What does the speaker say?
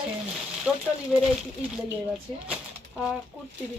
Totally variety એ જ લઈ આવ્યા છે. આ કુર્તી બી.